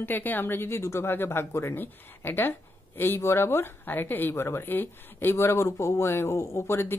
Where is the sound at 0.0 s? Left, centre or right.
Left.